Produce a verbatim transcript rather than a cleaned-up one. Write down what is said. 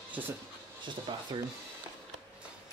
It's just a, it's just a bathroom.